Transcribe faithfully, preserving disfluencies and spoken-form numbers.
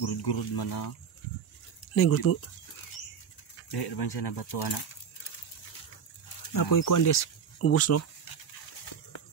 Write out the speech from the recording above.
Gurud-gurud man na. Nay gusto. Dahil ba siya na bato ana. Apoy kuan des ubos no.